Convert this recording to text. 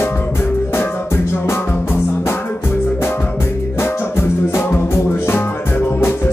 There's a picture on a bus, I know who points are gonna be. Jump posters on a wall of shit I never want to.